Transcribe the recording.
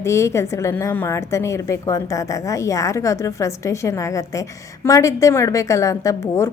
ಅದೇ ಕೆಲಸಗಳನ್ನು ಮಾಡ್ತಾನೆ ಇರಬೇಕು ಅಂತ ಆದಾಗ ಯಾರಿಗಾದರೂ ಫ್ರಸ್ಟ್ರೇಷನ್ ಆಗತ್ತೆ, ಮಾಡಿದ್ದೇ ಮಾಡಬೇಕಲ್ಲ ಅಂತ ಬೋರ್.